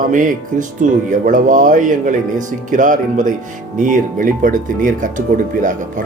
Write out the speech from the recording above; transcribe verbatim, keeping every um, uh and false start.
கிறிஸ்து எவ்வளவாய் எங்களை நேசிக்கிறார் என்பதை நீர் வெளிப்படுத்தி நீர் கற்றுக் கொடுப்பீராக.